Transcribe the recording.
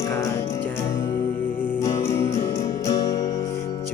กาศใจ